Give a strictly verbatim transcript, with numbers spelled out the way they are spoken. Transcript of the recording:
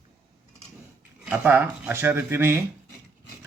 आता अशा रीतीने.